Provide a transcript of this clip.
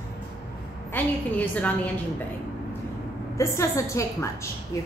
And you can use it on the engine bay. This doesn't take much. You